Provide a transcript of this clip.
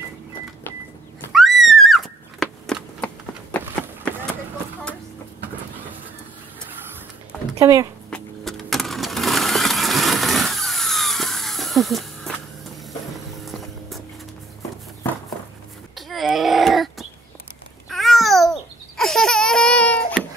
Come here. Ow.